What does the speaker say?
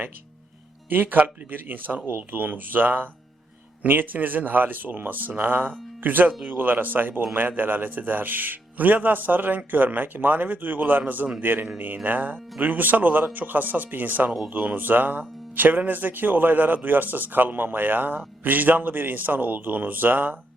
İyi kalpli bir insan olduğunuza, niyetinizin halis olmasına, güzel duygulara sahip olmaya delalet eder. Rüyada sarı renk görmek, manevi duygularınızın derinliğine, duygusal olarak çok hassas bir insan olduğunuza, çevrenizdeki olaylara duyarsız kalmamaya, vicdanlı bir insan olduğunuza,